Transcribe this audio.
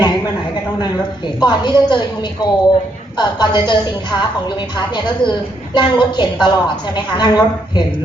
ไหนมาไหนก็ต้องนั่งรถเข็น ก่อนที่จะเจอยูมิโก ก่อนจะเจอสินค้าของยูมิพัทเนี่ยก็คือนั่งรถเข็นตลอดใช่ไหมคะ นั่งรถเข็น